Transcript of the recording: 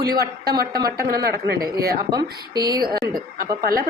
പുലി വട്ടം വട്ടം വട്ടം ഇങ്ങനെ നടക്കുന്നുണ്ട്. അപ്പം ഈ ഉണ്ട്. അപ്പം പല.